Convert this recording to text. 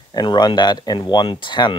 and run that in 110.